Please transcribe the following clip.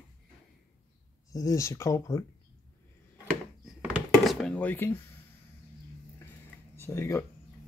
So there's the culprit. It's been leaking. So you got